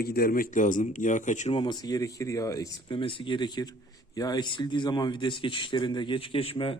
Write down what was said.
Gidermek lazım. Yağ kaçırmaması gerekir. Yağ eksiltmemesi gerekir. Yağ eksildiği zaman vites geçişlerinde geç geçme.